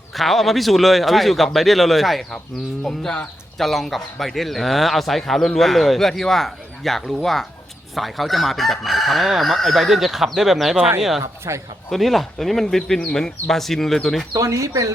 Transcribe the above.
ขาวเอามาพิสูจน์เลยเอาพิสูจน์กับไบเดนเราเลย ใช่ครับ อืม ผมจะลองกับไบเดนเลย เอาสายขาวล้วนๆเลย เพื่อที่ว่าอยากรู้ว่าสายเขาจะมาเป็นแบบไหนครับ มาไอไบเดนจะขับได้แบบไหนประมาณนี้เหรอ ใช่ครับใช่ครับ ตัวนี้ล่ะ ตัวนี้มันเป็นเหมือนบาซินเลยตัวนี้ ตัวนี้เป็น